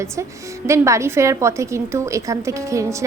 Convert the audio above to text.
দেন বাড়ি ফেরার পথে কিন্তু এখান থেকে খেয়ে নিয়েছিলাম।